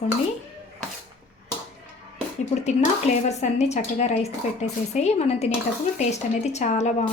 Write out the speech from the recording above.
ఇప్పుడు తిన్న ఫ్లేవర్స్ అన్నీ చక్కగా రైస్కి పెట్టేసేసి మనం తినేటప్పుడు టేస్ట్ అనేది చాలా బాగుంటుంది.